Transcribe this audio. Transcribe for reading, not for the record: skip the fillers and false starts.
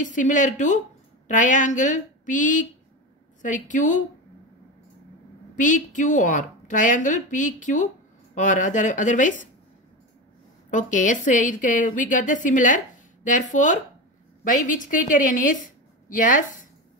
Similar to triangle P, sorry, Q PQR, triangle PQR. Otherwise, okay, yes, we got the similar. Therefore, by which criterion is S?